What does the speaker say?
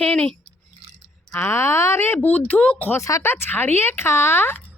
খেয়ে নে। আরে বুদ্ধু, খোসাটা ছাড়িয়ে খা।